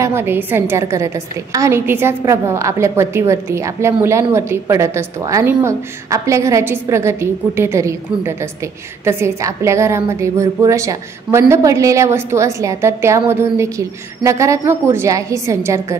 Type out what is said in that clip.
मध्ये संचार करत असते आणि तिचाच प्रभाव आपल्या पतीवरती, आपल्या मुलांवरती पडत असतो आणि मग आपल्या घराचीच प्रगती कुठेतरी खुंटत असते. तसेच आपल्या घरामध्ये भरपूर अशा बंद पडलेल्या वस्तू असल्या तर त्यामधून देखील नकारात्मक ऊर्जा ही संचार करत.